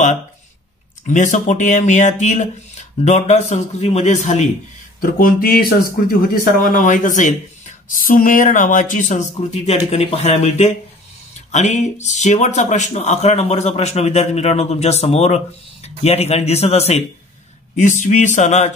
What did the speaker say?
मेसोपोटेमियातील dot dot संस्कृतीमध्ये झाली. तर कोणती संस्कृती होती सर्वांना माहित असेल, सुमेर नावाची संस्कृती त्या ठिकाणी पाहायला मिळते. आणि शेवटचा प्रश्न 11 नंबरचा प्रश्न विद्यार्थी मित्रांनो तुमच्या समोर या ठिकाणी दिसत असेल, इसवी सना.